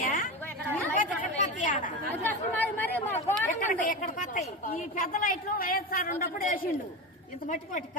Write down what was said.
మీరు పోతే ఎక్కడికి వస్తాయి ఆడ? ఎక్కడికి వస్తాయి? ఈ పెద్ద లైట్లు వైఎస్ఆర్ ఉన్నప్పుడు వేసిండు, ఇంత మట్టి కొట్టి.